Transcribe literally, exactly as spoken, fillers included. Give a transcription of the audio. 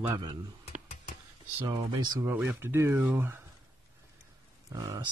eleven. So basically what we have to do, uh,